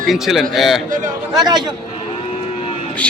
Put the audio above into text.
কিনছিলেন।